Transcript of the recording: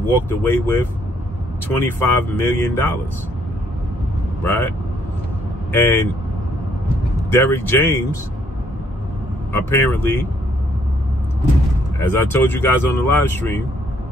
Walked away with $25 million, right? And Derrick James, apparently, as I told you guys on the live stream,